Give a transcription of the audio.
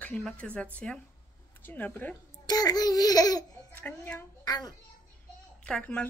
Klimatyzacja. Dzień dobry. Ania. Tak, mam.